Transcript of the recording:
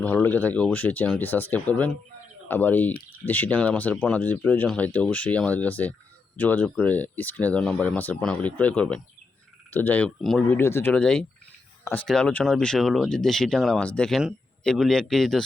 ভালো লেগে থাকে অবশ্যই চ্যানেলটি সাবস্ক্রাইব করবেন। আবার এই দেশি ট্যাংরা মাছের পোনা যদি প্রয়োজন হয় তো অবশ্যই আমাদের কাছে যোগাযোগ করে স্ক্রিনে দেওয়া নাম্বারে মাছের পোনাগুলি ক্রয় করবেন। তো যাই হোক, মূল ভিডিওতে চলে যাই। আজকের আলোচনার বিষয় হলো যে দেশি ট্যাংরা মাছ। দেখেন, এগুলি 1 কেজিতে।